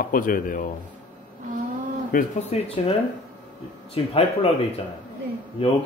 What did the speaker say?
바꿔줘야 돼요. 아. 그래서 footswitch는 지금 bipolar로 돼 있잖아요. 네. 여기.